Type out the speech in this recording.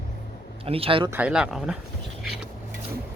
อันนี้ใช้รถไถลากเอานะ